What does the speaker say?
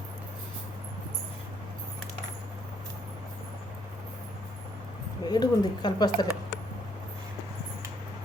వేడిగా ఉంది, కలపస్తలే.